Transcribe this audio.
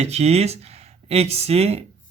8 eksi.